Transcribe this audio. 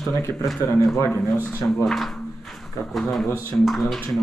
Neke preterane vlage, ne osjećam vlagu. Kako znam da osjećam u tunelčima.